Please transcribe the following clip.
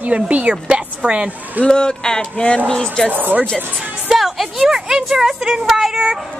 You and be your best friend. Look at him, he's just gorgeous. So if you are interested in Ryder,